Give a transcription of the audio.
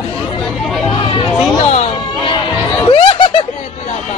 Sino?